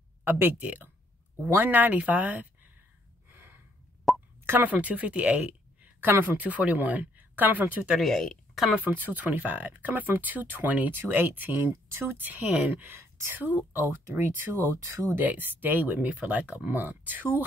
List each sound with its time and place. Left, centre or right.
0.2 s speech: right
3.3 s gasp: right
4.1 s plop: centre
4.5 s a woman's voice: right
8.0 s speech: centre
8.8 s speech: right
11.7 s speech: right
12.2 s speech: right